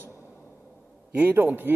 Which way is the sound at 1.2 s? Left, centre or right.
Right.